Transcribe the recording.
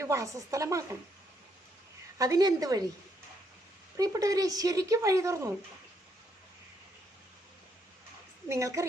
വാസസ്ഥലമാക്കണം. അതിനെന്ത് വഴി? പ്രിയപ്പെട്ടവരെ, ശരിക്കും വഴി തുറന്നു. നിങ്ങൾക്കറിയാം.